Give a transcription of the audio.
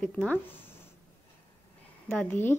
इतना? दादी।